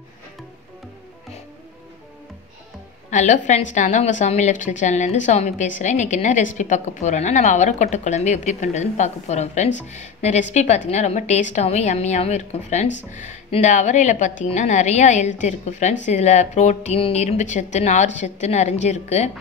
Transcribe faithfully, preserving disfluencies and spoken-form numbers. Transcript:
Hello friends, நான் தான் உங்கள் சாமி லைஃப் ஸ்டைல் சேனல்லேருந்து சாமி பேசுகிறேன். இன்றைக்கி என்ன ரெசிபி பார்க்க போகிறோன்னா, நம்ம அவரைக்கொட்டை குழம்பு எப்படி பண்ணுறதுன்னு பார்க்க போகிறோம் ஃப்ரெண்ட்ஸ். இந்த ரெசிபி பார்த்திங்கன்னா ரொம்ப டேஸ்ட்டாகவும் யம்மியாகவும் இருக்கும் ஃப்ரெண்ட்ஸ். இந்த அவரையில் பார்த்திங்கன்னா நிறையா ஹெல்த் இருக்குது ஃப்ரெண்ட்ஸ். இதில் ப்ரோட்டீன், இரும்பு சத்து, நார் சத்து நிறைஞ்சிருக்கு.